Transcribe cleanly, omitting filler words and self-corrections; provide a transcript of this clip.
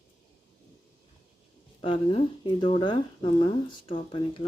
பாருங்கள், இதோட நம்ம ஸ்டாப் பண்ணிக்கலாம்.